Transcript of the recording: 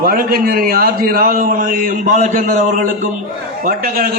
வழக்கறிஞர் RG Raghavan M Balachander அவர்களுக்கும் வட்டக்கழக.